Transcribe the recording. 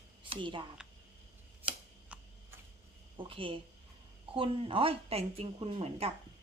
สี่ดาบ โอเค คุณโอ้ยแต่จริงๆคุณเหมือนกับ